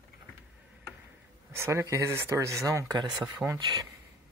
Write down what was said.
Mas olha que resistorzão, cara, essa fonte.